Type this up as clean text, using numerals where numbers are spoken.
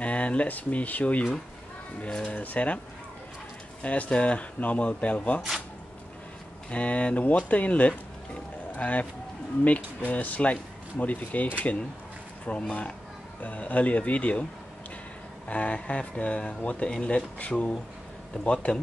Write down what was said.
And let me show you the setup. That's the normal Belvac, and the water inlet, I've made a slight modification from my earlier video. I have the water inlet through the bottom.